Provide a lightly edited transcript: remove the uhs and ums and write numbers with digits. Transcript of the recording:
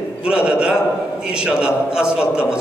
Burada da inşallah asfaltlama.